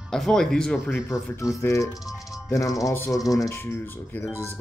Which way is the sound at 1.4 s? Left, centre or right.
Left.